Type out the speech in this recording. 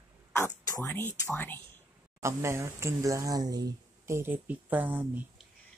of 2020. American Glory did it before me.